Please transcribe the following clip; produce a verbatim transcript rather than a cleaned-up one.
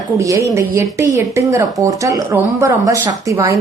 கூடிய இந்த எட்டு எட்டுங்கிற போர்ட்டல் ரொம்ப ரொம்ப சக்தி வாய்ந்த.